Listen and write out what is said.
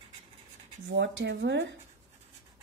Whatever.